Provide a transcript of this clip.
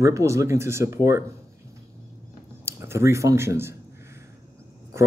Ripple is looking to support three functions.